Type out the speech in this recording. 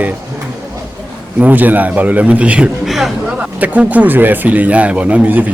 ငိုချင်လာရင်ဘာလို့လဲမသိဘူး။တခုခုဆိုရဲ feeling ရရင်ပေါ့နော် music.